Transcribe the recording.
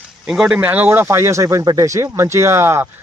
ఇంకోటి మ్యాంగో కూడా 5 years అయిపోయింది పెట్టేసి మంచిగా.